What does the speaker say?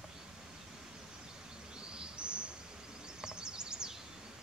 (no speech)